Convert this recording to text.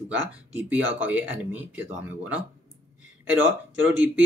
သူကဒီ payout account ရဲ့ admin ဖြစ်သွားမယ်ပေါ့နော်။အဲ့တော့ကျွန်တော်ဒီ pay